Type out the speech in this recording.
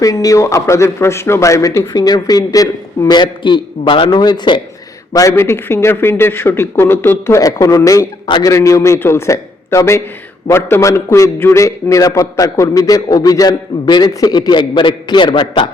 নিয়েও আপনাদের প্রশ্ন, বায়োমেট্রিক ফিঙ্গারপ্রিন্টের মেয়াদ কি বাড়ানো হয়েছে? বায়োমেট্রিক ফিঙ্গারপ্রিন্টের সঠিক কোনো তথ্য এখনও নেই, আগের নিয়মেই চলছে। তবে বর্তমান কুয়েত জুড়ে নিরাপত্তা কর্মীদের অভিযান বেড়েছে, এটি একবারে ক্লিয়ার বার্তা।